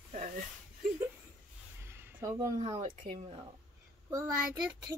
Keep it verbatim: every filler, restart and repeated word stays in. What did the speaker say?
Okay. Tell them how it came out. Well, I just